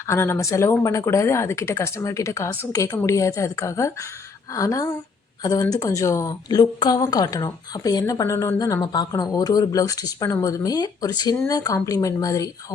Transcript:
ஆனால் நம்ம செலவும் பண்ணக்கூடாது, அதுக்கிட்ட கஸ்டமர்கிட்ட காசும் கேட்க முடியாது அதுக்காக. ஆனால் அதை வந்து கொஞ்சம் லுக்காகவும் காட்டணும். அப்போ என்ன பண்ணணும்னு தான் நம்ம பார்க்கணும். ஒரு ஒரு ப்ளவுஸ் ஸ்டிச் பண்ணும்போதுமே ஒரு சின்ன காம்ப்ளிமெண்ட் மாதிரி.